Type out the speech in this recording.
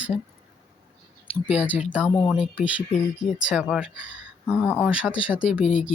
পেঁয়াজের দামও অনেক বেশি বেড়ে গিয়েছে, আবার সাথে সাথেই বেড়ে গিয়ে।